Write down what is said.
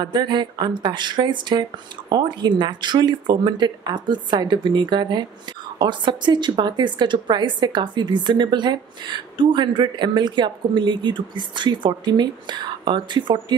Mother है, अनपैस्चराइज्ड है और ये naturally fermented apple cider vinegar है। और सबसे अच्छी बात है इसका जो प्राइस है काफ़ी रीज़नेबल है। 200 ml की आपको मिलेगी ₹340 में। 340।